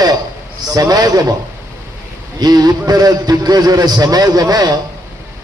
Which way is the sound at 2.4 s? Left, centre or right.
Right.